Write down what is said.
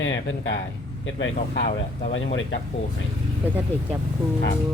เพิ่นกายเฮ็ดไว้คร่าวๆแล้วแต่ว่ายังบ่ได้จับคู่ให้ เพิ่นทันได้จับคู่ ครับ